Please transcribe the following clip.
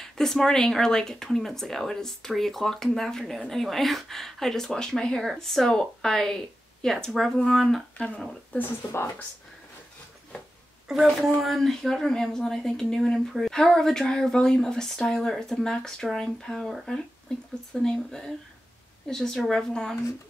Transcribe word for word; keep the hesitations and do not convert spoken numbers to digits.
This morning, or like twenty minutes ago, it is three o'clock in the afternoon. Anyway, I just washed my hair. So I, yeah, it's Revlon. I don't know what, this is the box. Revlon, you got it from Amazon, I think, new and improved. Power of a dryer, volume of a styler. It's a max drying power. I don't, like, what's the name of it? It's just a Revlon.